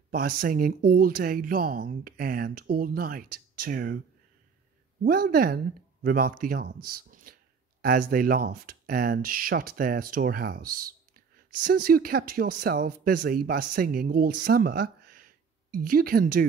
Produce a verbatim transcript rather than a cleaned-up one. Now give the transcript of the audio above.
by singing all day long and all night too." "Well then," remarked the ants, as they laughed and shut their storehouse, "since you kept yourself busy by singing all summer, you can do.